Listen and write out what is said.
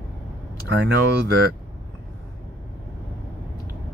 And I know that